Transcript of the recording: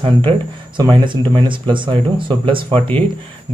100. So minus into minus plus ஆகிடும். So plus 48.